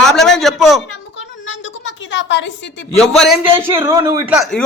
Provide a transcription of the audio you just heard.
Problem ఏం చెప్పు. నమ్ముకొని ఉన్నందుకు మాకు ఇది ఆ పరిస్థితి. ఎవరేం చేసిర్రు? నువ్వు ఇట్లా.